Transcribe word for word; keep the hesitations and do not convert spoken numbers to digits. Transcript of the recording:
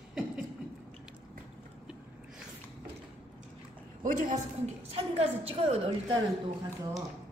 어디 가서 고기, 산 가서 찍어요. 일단은 또 가서.